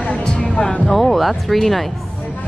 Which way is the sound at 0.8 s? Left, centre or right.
Centre.